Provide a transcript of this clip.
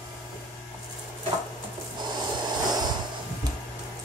(no speech)